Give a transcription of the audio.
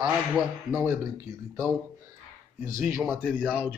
Água não é brinquedo. Então, exige um material de